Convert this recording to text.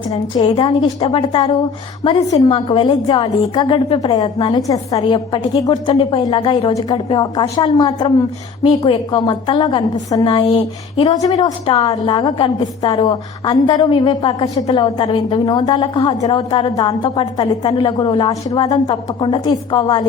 చేయడానికి ఇష్టపడతారు. మరి సినిమాకు వెళ్ళి జాలీగా గడిపే ప్రయత్నాలు చేస్తారు. ఎప్పటికీ గుర్తుండిపోయేలాగా ఈరోజు గడిపే అవకాశాలు మాత్రం మీకు ఎక్కువ మొత్తంలో కనిపిస్తున్నాయి. ఈరోజు మీరు స్టార్ లాగా కనిపిస్తారు. అందరూ మీ వైపు ఆకర్షితులు అవుతారు. వినోదాలకు హాజరవుతారు. దాంతోపాటు తల్లిదండ్రుల, గురువుల ఆశీర్వాదం తప్పకుండా తీసుకోవాలి.